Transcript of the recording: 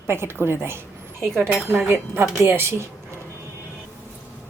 Packet করে দেয়। এই কটা এখন আগে ভাপ দিয়ে আসি।